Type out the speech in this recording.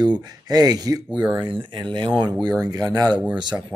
Hey, we are in Leon, we are in Granada, we're in San Juan.